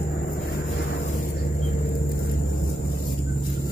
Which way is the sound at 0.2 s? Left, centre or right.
Left.